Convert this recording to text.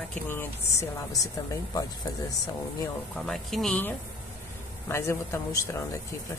Maquininha de selar, você também pode fazer essa união com a maquininha, mas eu vou estar mostrando aqui para